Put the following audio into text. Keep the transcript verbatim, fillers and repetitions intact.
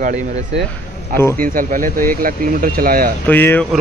गाड़ी मेरे से आज से तो तीन साल पहले, तो एक लाख किलोमीटर चलाया। तो ये।